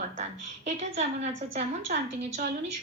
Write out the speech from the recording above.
এটা যেমন আছে তেমন চান্টিং এ চলনি।